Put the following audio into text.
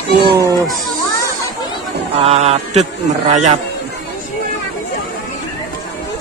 Wow, padet merayap.